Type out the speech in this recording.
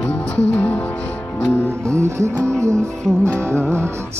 聽，如你竟一方那。